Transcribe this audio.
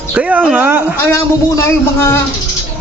Kaya nga. Ayaw mo muna yung mga.